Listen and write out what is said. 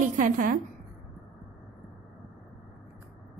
लिखा था।